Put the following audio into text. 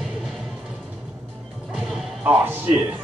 Oh shit.